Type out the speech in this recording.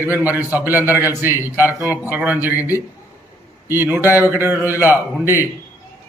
Chairman మరియు సభ్యులందరూ కలిసి ఈ కార్యక్రమంలో పాల్గొనడం జరిగింది. ఈ 151 రోజుల హుండీ.